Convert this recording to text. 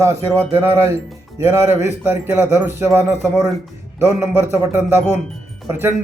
आशीर्वाद देणार आहे. येणाऱ्या 20 तारखेला धनुष्यबाणासमोरील 2 नंबरचं बटन दाबून प्रचंड.